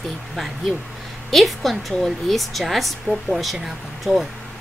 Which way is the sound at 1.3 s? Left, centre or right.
Centre.